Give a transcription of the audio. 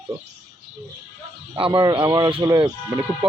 আমার আমার আসলে মানে খুব।